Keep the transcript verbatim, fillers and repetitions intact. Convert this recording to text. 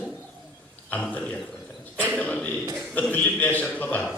अंतर्यात्रा करायची. काय त्याला लय तकलीफ याशातला भाग.